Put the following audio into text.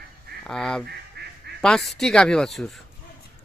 পাঁচটি গাভী বাছুর।